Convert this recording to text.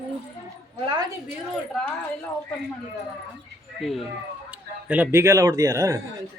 ಒಳಗೆ ಬೀರು ಡ್ರಾ ಎಲ್ಲ ಓಪನ್ ಮಾಡಿದಾರಲ್ಲ. ಹ್ಞೂ, ಎಲ್ಲ ಬೀಗ ಎಲ್ಲ ಹೊಡೆದಿಯಾರಾ?